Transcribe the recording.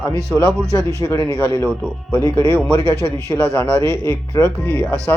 आम्ही सोलापूरच्या दिशेकडे निघालेलो होतो. पलीकडे उमरग्याच्या दिशेला जाणारे एक ट्रकही असा.